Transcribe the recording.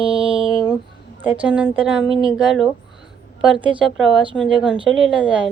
त्याच्यानंतर आम्ही निघालो परतीचा प्रवास म्हणजे घनसोलीला जायला.